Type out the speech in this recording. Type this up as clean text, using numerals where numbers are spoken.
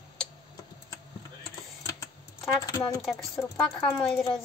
Tak, mam teksturpaka, moi drodzy.